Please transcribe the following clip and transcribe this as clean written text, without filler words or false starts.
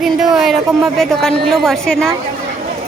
কিন্তু এরকমভাবে দোকানগুলো বসে না।